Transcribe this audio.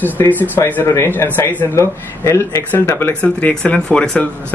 3650 range and size ఇందులో L, XL, double XL, 3XL and 4XL.